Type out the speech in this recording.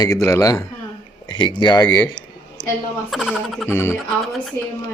ಇದ್ರಲ್ಲ, ಹಿಂಗಾಗಿ. ಎಲ್ಲ ವಾಸನೆ ಬರತೈತಿ. ಅವ ಸೇಮ್.